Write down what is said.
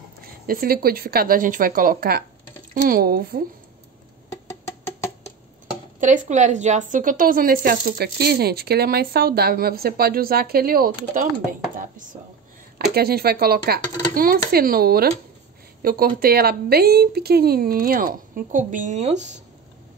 Nesse liquidificador a gente vai colocar um ovo, 3 colheres de açúcar. Eu tô usando esse açúcar aqui, gente, que ele é mais saudável, mas você pode usar aquele outro também, tá, pessoal? Aqui a gente vai colocar uma cenoura. Eu cortei ela bem pequenininha, ó, em cubinhos.